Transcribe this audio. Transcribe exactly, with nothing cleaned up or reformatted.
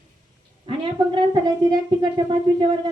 आणि आपण ग्रंथालयाची रॅक तिकडच्या पाचवीच्या वर्गात.